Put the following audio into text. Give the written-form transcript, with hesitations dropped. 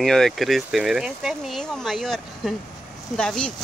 Niño de Cristi, mire. Este es mi hijo mayor, David.